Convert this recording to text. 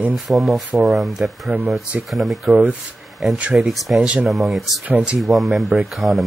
Informal forum that promotes economic growth and trade expansion among its 21 member economies.